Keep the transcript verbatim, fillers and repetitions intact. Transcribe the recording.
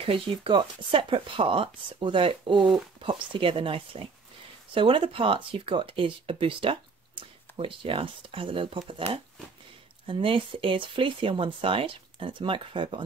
Because you've got separate parts, although it all pops together nicely. So one of the parts you've got is a booster, which just has a little popper there. And this is fleecy on one side, and it's a microfiber on